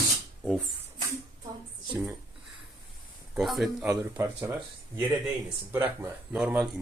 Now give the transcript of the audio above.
Of. Şimdi gofret alır parçalar. Yere değmesin. Bırakma. Normal.